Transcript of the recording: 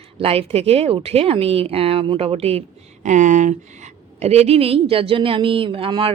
Live থেকে উঠে আমি মোটামুটি রেডি নেই, যার জন্যে আমি আমার।